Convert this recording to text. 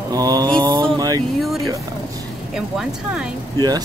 Oh, It's so my beautiful. Gosh. And one time, Yes.